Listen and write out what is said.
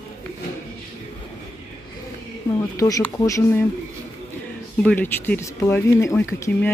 Ну вот тоже кожаные. Были 4,5. Ой, какие мягкие.